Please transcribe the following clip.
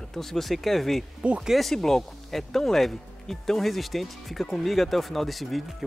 Então, se você quer ver por que esse bloco é tão leve e tão resistente, fica comigo até o final desse vídeo que eu